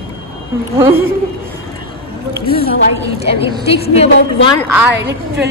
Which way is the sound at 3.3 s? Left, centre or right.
Left.